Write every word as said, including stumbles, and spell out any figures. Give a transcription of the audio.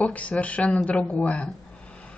Совершенно другое.